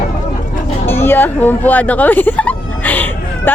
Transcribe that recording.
Iya, mumpuad na kami.